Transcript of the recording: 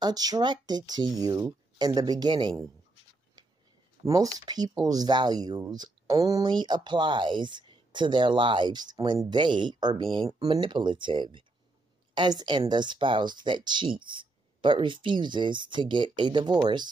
attracted to you in the beginning. Most people's values only applies to their lives when they are being manipulative, as in the spouse that cheats but refuses to get a divorce.